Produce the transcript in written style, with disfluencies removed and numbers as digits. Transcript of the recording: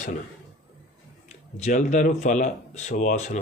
జల్దరు ఫల సువాసన.